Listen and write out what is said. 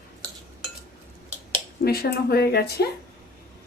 মেশানো হয়ে গেছে।